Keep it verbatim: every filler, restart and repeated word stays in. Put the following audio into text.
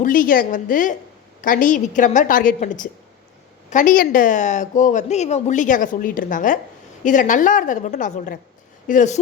புள்ளி கேங் வந்து கனி விக்ரமை டார்கெட் பண்ணுச்சு. கனி அண்ட் கோ வந்து இவன் புள்ளி கேங்கை சொல்லிட்டு இருந்தாங்க. இதில் நல்லா இருந்ததை மட்டும் நான் சொல்கிறேன். இதில்.